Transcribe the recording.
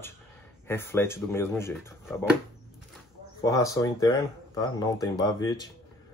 Reflete do mesmo jeito, tá bom? Forração interna, tá? Não tem bavete.